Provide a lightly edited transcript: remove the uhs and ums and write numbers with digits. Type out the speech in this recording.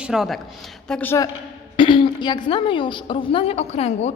Środek. Także jak znamy już równanie okręgu,